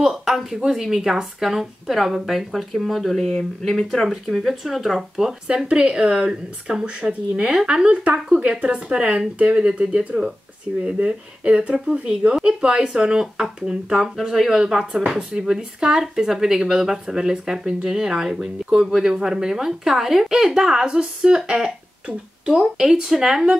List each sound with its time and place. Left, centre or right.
0.0 s speech: centre
4.1 s speech: centre; by 11.7 s right
11.7 s speech: centre
22.0 s speech: right
22.8 s speech: centre